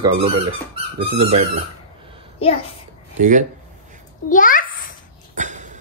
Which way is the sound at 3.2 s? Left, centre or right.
Right.